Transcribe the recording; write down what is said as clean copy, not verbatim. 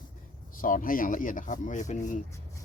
สอนให้อย่างละเอียดนะครับไม่ว่าจะเป็น